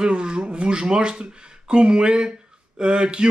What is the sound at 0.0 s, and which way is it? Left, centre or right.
Speech, right.